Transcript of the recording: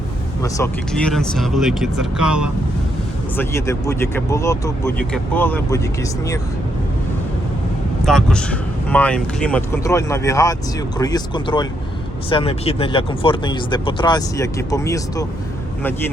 Високий кліренс, великі дзеркала. Заїде в будь-яке болото, будь-яке поле, будь-який сніг. Також маємо клімат-контроль, навігацію, круїз-контроль. Все необхідне для комфортної їзди по трасі, як і по місту. Надійний.